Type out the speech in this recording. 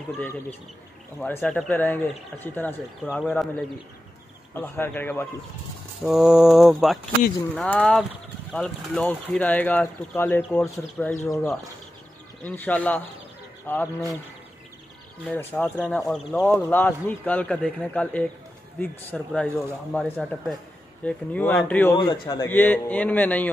को देखे भी इसमें हमारे सेटअप पे रहेंगे, अच्छी तरह से खुराक वगैरह मिलेगी, अल्लाह खैर करेगा। बाकी तो बाकी जनाब कल ब्लॉग फिर आएगा, तो कल एक और सरप्राइज़ होगा इंशाल्लाह। आपने मेरे साथ रहना और व्लॉग लाजमी कल का देखना, कल एक बिग सरप्राइज़ होगा हमारे सेटअप पे, एक न्यू एंट्री होगी। अच्छा ये इनमें नहीं।